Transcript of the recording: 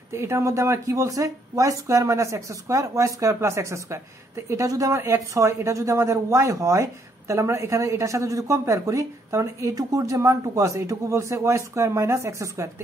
তো এটার মধ্যে আমার কি বলছে? Y square minus x square, y square plus x square. তো এটা যদি আমার এক্স হয়, এটা যদি আমাদের ওয়াই হয়, তাহলে আমরা এখানে এটার সাথে যদি কম্পেয়ার করি, তাহলে এইটুকুর যে মানটুকু আছে, এটুকু বলছে y square minus x square. তো।